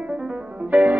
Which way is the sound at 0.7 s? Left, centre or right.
Right.